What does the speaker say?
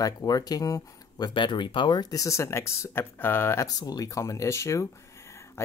Back working with battery power. This is an absolutely common issue. I